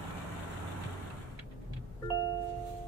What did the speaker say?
(no speech)